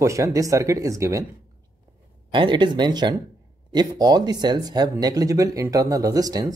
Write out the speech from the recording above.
Question, this circuit is given and it is mentioned if all the cells have negligible internal resistance.